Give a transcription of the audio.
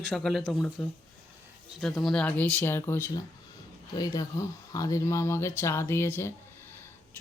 সকালে তোমরা তো সেটা তোমাদের আগেই শেয়ার করেছিলাম। তো এই দেখো, আদির মা আমাকে চা দিয়েছে।